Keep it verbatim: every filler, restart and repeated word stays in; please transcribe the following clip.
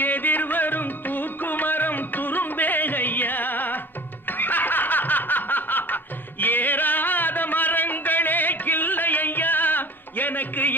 எதிர்வரும் தூக்குமரம் துரும்பே ஐயா, ஏறாத மரங்களே இல்லை ஐயா எனக்கு.